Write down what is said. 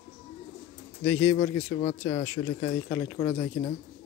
দেখি এবার কিছু বাচ্চা আসলে কালেক্ট করা যায় কিনা।